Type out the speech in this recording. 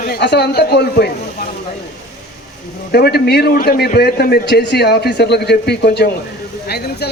అసలు అంతా కోల్పోయింది. కాబట్టి మీరు కూడా మీ ప్రయత్నం మీరు చేసి ఆఫీసర్లకు చెప్పి కొంచెం.